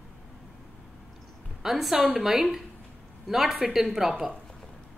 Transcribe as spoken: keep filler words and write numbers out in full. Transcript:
Unsound mind, not fit and proper.